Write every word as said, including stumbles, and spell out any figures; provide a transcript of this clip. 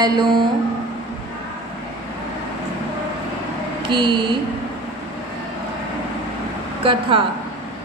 महलों की कथा।